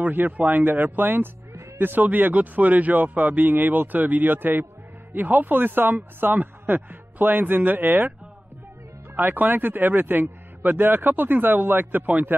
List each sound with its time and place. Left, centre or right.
0.0 s speech: right
9.1 s speech: right